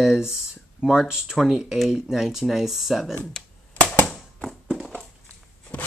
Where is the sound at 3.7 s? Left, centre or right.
Left.